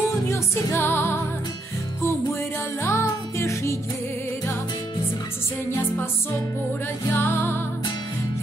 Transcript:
Curiosidad, cómo era la guerrillera que según sus señas pasó por allá.